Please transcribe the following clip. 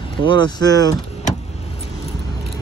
What a fail.